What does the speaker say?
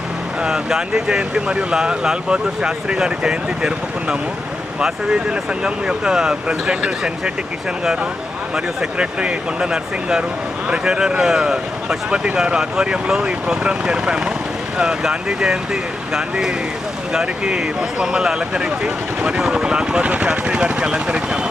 గాంధీ జయంతి మరియు లాల్ బహదూర్ శాస్త్రి గారి జయంతి జరుపుకున్నాము. వాసవి యువజన సంఘం యొక్క ప్రెసిడెంట్ శనిశెట్టి కిషన్ గారు మరియు సెక్రటరీ కొండ నర్సింగ్ గారు, ట్రెజరర్ పశుపతి గారు ఆధ్వర్యంలో ఈ ప్రోగ్రాం జరిపాము. గాంధీ జయంతి గాంధీ గారికి పుష్పమాల అలంకరించి మరియు లాల్ బహదూర్ శాస్త్రి గారికి అలంకరించాము.